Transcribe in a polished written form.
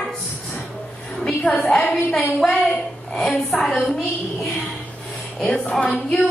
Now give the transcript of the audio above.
Because everything wet inside of me is on you.